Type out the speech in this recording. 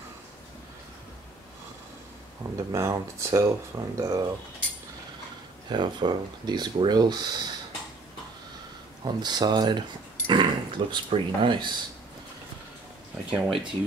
On the mount itself, and have these grills on the side. It looks pretty nice. I can't wait to use.